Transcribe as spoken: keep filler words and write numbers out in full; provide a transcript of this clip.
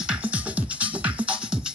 (no speech)